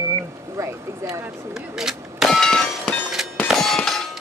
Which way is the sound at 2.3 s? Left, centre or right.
Centre.